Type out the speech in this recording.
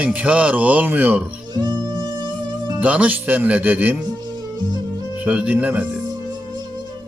Kâr olmuyor. Danış senle dedim, söz dinlemedi.